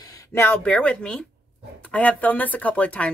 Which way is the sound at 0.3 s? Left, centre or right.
Left.